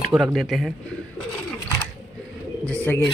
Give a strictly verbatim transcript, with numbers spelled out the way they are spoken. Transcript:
इसको रख देते हैं जिससे कि।